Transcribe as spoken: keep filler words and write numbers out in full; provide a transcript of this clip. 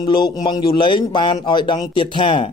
លោកម៉ឹងយូឡេងបានឲ្យដឹងទៀតថា។